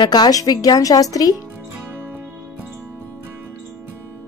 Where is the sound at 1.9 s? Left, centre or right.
Right.